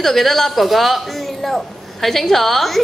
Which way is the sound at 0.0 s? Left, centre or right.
Centre.